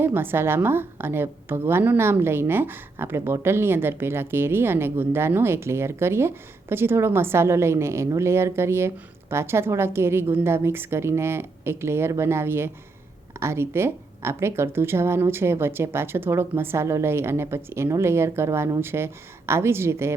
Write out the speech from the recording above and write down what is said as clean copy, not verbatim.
મસાલામાં અને ભગવાનનું નામ લઈને આપણે બોટલની અંદર પહેલાં કેરી અને ગુંદાનું એક લેયર કરીએ, પછી થોડો મસાલો લઈને એનું લેયર કરીએ, પાછા થોડા કેરી ગુંદા મિક્સ કરીને એક લેયર બનાવીએ. આ રીતે આપણે કરતું જવાનું છે. વચ્ચે પાછો થોડોક મસાલો લઈ અને પછી એનું લેયર કરવાનું છે. આવી જ રીતે.